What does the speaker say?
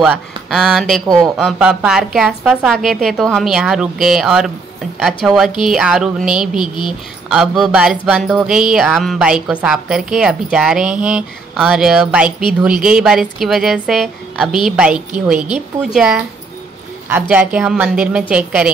हुआ। देखो पार्क के आसपास आ गए थे तो हम यहाँ रुक गए और अच्छा हुआ कि आरू नहीं भीगी। अब बारिश बंद हो गई, हम बाइक को साफ करके अभी जा रहे हैं और बाइक भी धुल गई बारिश की वजह से। अभी बाइक की होएगी पूजा। अब जाके हम मंदिर में चेक करेंगे।